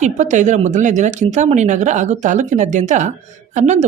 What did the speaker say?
25ರ ಮೊದಲನೇ ದಿನ ಚಿಂತಾಮಣಿ ನಗರ ಹಾಗೂ ತಾಲೂಕಿನಾದ್ಯಂತ 11.